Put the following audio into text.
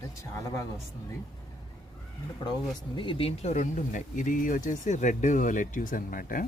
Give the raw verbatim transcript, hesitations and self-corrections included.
చాలా బాగా వస్తుంది, అంటే పొడవుగా వస్తుంది. దీంట్లో రెండు ఉన్నాయి. ఇది వచ్చేసి రెడ్ లెట్యూస్ అనమాట.